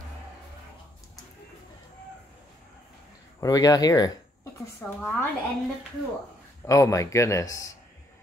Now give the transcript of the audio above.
What do we got here? It's a salon and the pool. Oh my goodness.